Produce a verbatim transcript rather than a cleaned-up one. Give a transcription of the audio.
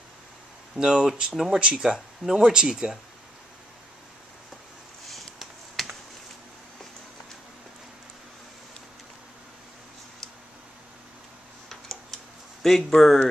No, no more Chica. No more Chica. Big Bird.